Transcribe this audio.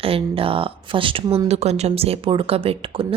And first ముందు కొంచెం సేపు ఉడకబెట్టుకున్న.